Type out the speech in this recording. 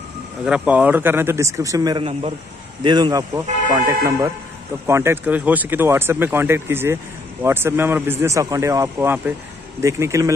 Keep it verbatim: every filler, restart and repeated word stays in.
अगर आपको ऑर्डर करना है तो डिस्क्रिप्शन में मेरा नंबर दे दूंगा आपको, कॉन्टैक्ट नंबर, तो कॉन्टैक्ट करो, हो सके तो व्हाट्सएप में कॉन्टैक्ट कीजिए। व्हाट्सएप में हमारा बिजनेस अकाउंट है, आपको वहाँ पे देखने के लिए मिलेगा।